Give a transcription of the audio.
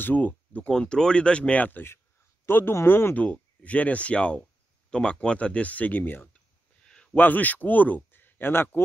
Azul, do controle das metas. Todo mundo gerencial toma conta desse segmento. O azul escuro é na cor.